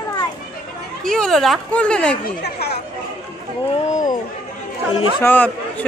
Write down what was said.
কি হলো, রাগ করলে নাকি? ও এই যে সব।